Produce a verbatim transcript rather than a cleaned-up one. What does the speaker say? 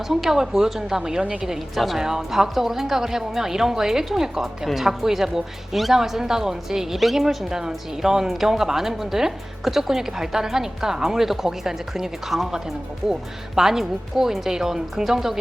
성격을 보여준다 뭐 이런 얘기들 있잖아요. 맞아요. 과학적으로 생각을 해보면 이런 거의 일종일 것 같아요. 음. 자꾸 이제 뭐 인상을 쓴다든지 입에 힘을 준다든지 이런 경우가 많은 분들은 그쪽 근육이 발달을 하니까 아무래도 거기가 이제 근육이 강화가 되는 거고, 많이 웃고 이제 이런 긍정적인